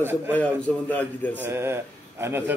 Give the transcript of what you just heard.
Bayağı bir zaman daha gidersin. Anahtar.